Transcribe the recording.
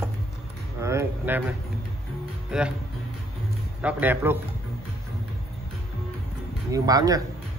Đấy, anh em này. Thấy chưa? Rất đẹp luôn. Nguyên báo nha.